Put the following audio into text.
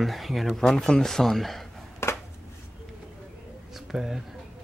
You got to run from the sun. It's bad.